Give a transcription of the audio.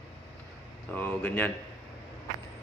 So, ganyan.